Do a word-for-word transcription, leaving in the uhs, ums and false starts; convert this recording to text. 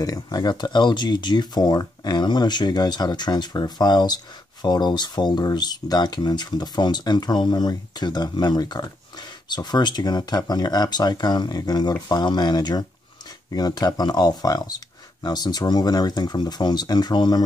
Video. I got the L G G four, and I'm gonna show you guys how to transfer files, photos, folders, documents from the phone's internal memory to the memory card. So first you're gonna tap on your apps icon, you're gonna go to File Manager, you're gonna tap on All Files. Now since we're moving everything from the phone's internal memory